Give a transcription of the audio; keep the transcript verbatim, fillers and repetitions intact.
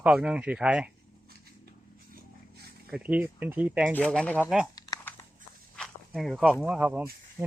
คอกหนึ่งสีขาย ก็ที่เป็นที่แปลงเดียวกันนะครับนะ นั่นคือคอกงัวครับผม